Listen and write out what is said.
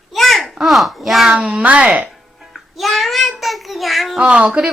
양. 양말. 양할 때 그 양. 그리고.